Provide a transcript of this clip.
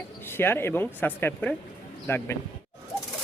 Share এবং subscribe করে রাখবেন।